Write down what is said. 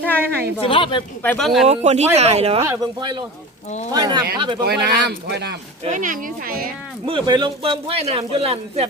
ถ่ายให้บ่ สิพาไปเบิ้ง โอ้คนที่ถ่ายเหรอ พาไปเบิ้งพ้อยลงพ้อยน้ำพาไปเบิ้ง พ้อยน้ำพ้อยน้ำ พ้อยน้ำอยู่ไส มือไปลงเบิ้งพ้อยน้ำจนลั่นแซ่บ